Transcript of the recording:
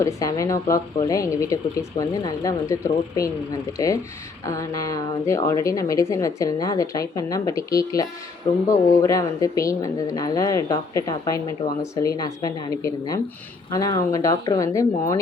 ஒரு 7 o'clock போல் எங்கள் வீட்டு குட்டீஸ்க்கு வந்து நல்லா வந்து த்ரோட் பெயின் வந்துட்டு, நான் வந்து ஆல்ரெடி நான் மெடிசன் வச்சுருந்தேன், அதை ட்ரை பண்ணேன். பட் கேட்கல. ரொம்ப ஓவராக வந்து பெயின் வந்ததுனால டாக்டர்கிட்ட அப்பாயின்மெண்ட் வாங்க சொல்லி நான் ஹஸ்பண்டை அனுப்பியிருந்தேன். ஆனால் அவங்க டாக்டர் வந்து மார்னிங்.